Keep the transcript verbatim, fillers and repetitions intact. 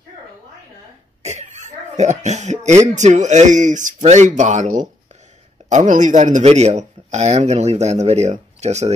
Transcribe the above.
Carolina? Carolina, Into a spray bottle. I'm gonna leave that in the video. I am gonna leave that in the video just so they